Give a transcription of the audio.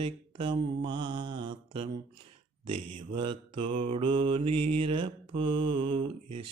രക്തം മാത്രം ദൈവത്തോടു നിരപ്പു.